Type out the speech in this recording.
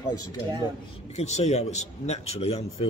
Place again, look, you can see how it's naturally unfiltered.